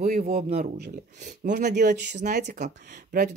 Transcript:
Вы его обнаружили. Можно делать еще, знаете как? Брать.